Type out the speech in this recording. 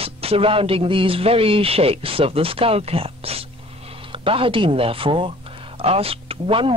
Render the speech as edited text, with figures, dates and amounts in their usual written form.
Surrounding these very sheikhs of the skullcaps. Bahauddin, therefore, asked one